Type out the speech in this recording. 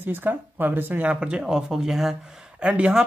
इसका वाइब्रेशन यहाँ पर जो ऑफ हो गया है। एंड यहाँ।